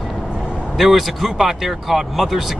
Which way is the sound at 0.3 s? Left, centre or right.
Centre.